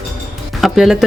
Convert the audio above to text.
आपल्याला.